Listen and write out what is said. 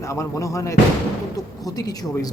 আমার মনে হয় না এতে অত্যন্ত ক্ষতি কিছু হবে।